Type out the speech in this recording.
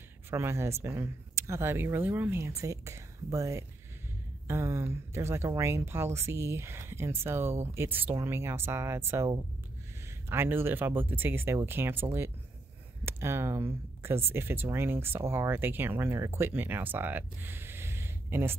for my husband. I thought it'd be really romantic, but there's like a rain policy, and so it's storming outside. So I knew that if I booked the tickets, they would cancel it. Because if it's raining so hard, they can't run their equipment outside. And it's